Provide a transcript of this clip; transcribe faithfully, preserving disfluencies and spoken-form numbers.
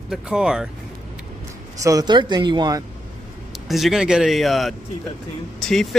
The car. So the third thing you want is you're gonna get a uh, T fifteen. T fifteen.